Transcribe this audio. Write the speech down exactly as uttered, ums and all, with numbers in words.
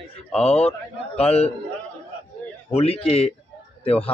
और कल होली के त्योहार।